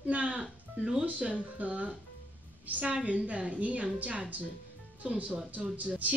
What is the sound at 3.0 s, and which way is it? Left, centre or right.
A woman's voice, right.